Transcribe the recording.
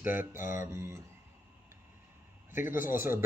That I think it was also a